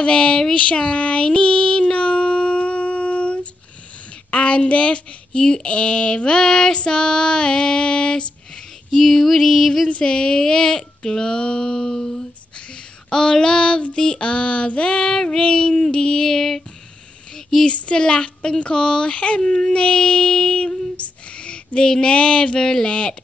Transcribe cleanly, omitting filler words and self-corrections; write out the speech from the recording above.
Very shiny nose. And if you ever saw it, you would even say it glows. All of the other reindeer used to laugh and call him names. They never let